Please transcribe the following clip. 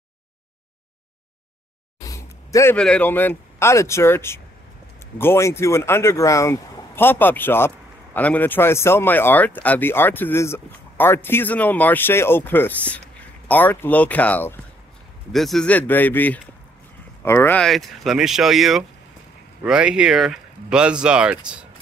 David Adelman at a church, going to an underground pop-up shop, and I'm going to try to sell my art at the Artisanal Marché aux Puces, Art Local. This is it, baby. All right, let me show you right here, Bazaart.